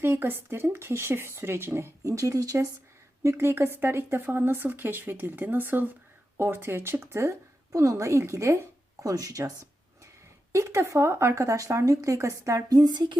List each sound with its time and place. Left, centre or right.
0.0 s speech: right
3.2 s a woman's voice: right
10.5 s speech: right